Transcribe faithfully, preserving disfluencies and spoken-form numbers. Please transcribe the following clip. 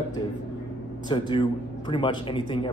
To do pretty much anything.